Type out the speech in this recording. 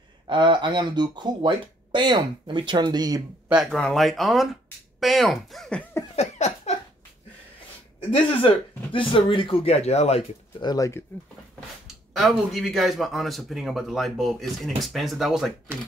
I'm gonna do cool white. Bam! Let me turn the background light on. Bam! This is a really cool gadget. I like it. I like it. I will give you guys my honest opinion about the light bulb. It's inexpensive. That was like